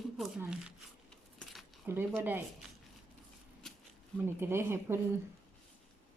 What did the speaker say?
พวกนั้น ก็เลยบ่ได้ มันนี่ก็เลยให้เพิ่น